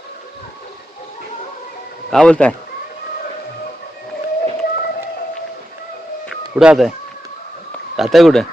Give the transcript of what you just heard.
का बोलताय? कुठं जाताय? जाताय कुठे?